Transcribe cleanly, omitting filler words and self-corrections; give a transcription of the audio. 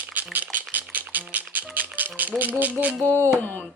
บูมบูมบูมบูม.